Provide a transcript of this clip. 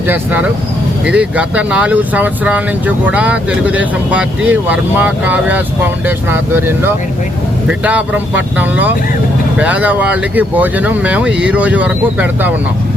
చేస్తున్నారు. ఇది గత 4 సంవత్సరాల నుంచి కూడా తెలుగుదేశం పార్టీ వర్మ కావ్యాస్ ఫౌండేషన్ ఆధ్వర్యంలో పిఠాపురం పట్టణంలో పేదవాళ్ళకి భోజనం మేము ఈ రోజు వరకు పెడతా ఉన్నాం.